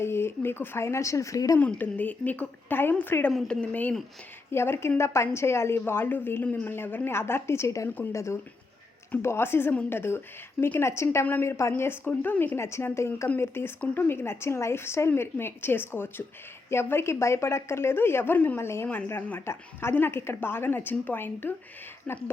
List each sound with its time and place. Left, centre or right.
0.0 s speech: left
1.8 s a woman's voice: left
3.4 s speech: centre
3.7 s a woman's voice: left
4.5 s a woman's voice: left
9.2 s a woman's voice: left
11.8 s a woman's voice: left
12.5 s a woman's voice: left